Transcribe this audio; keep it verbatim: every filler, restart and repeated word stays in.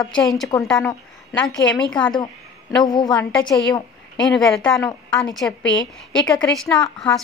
చేయించుకుంటాను, నాకేమీ కాదు, నువ్వు వంట చెయ్యు, నేను వెళ్తాను అని చెప్పి ఇక కృష్ణ హాస్పిటల్.